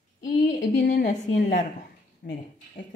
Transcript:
Y vienen así en largo. Miren, este